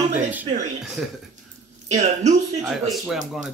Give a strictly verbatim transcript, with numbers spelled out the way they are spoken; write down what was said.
Human experience in a new situation. I, I swear I'm gonna.